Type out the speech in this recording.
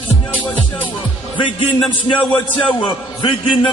Vigina mshmiawa chawa, vigina.